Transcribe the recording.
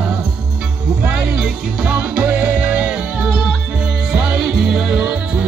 Hubadiliki kamwe, zaidi ya yote.